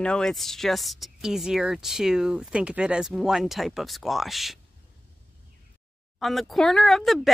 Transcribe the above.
It's just easier to think of it as one type of squash. On the corner of the